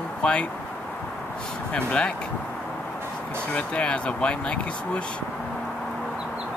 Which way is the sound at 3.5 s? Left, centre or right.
Centre.